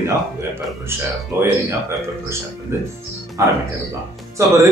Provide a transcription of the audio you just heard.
Of vapour pressure, lowering of vapour pressure வந்து ஆரம்பிக்கிறது தான். ஸோ அப்போ.